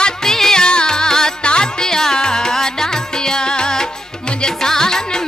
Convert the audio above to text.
آ تات آ ڏات آ، منهنجي ساهن.